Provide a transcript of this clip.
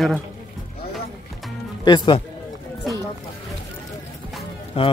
Esta. Sí. Ah.